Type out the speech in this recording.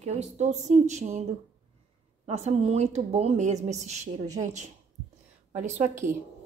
Que eu estou sentindo. Nossa, muito bom mesmo esse cheiro, gente. Olha isso aqui.